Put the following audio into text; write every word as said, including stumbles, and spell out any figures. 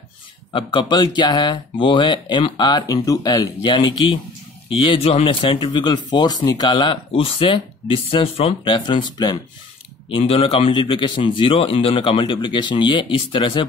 अब कपल क्या है, वो है M R into L, यानी कि ये जो हमने सेंट्रीफ्यूगल फोर्स निकाला उससे distance from reference plane, इन दोनों का मल्टीप्लिकेशन जीरो, इन दोनों का मल्टीप्लिकेशन ये, इस तरह से।